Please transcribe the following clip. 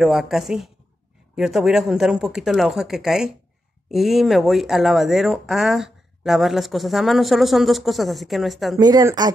Pero acá sí. Y ahorita voy a ir a juntar un poquito la hoja que cae. Y me voy al lavadero a lavar las cosas a mano. Solo son dos cosas, así que no están. Miren,